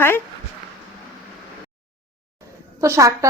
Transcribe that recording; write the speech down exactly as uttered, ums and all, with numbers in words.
তো শাকটা।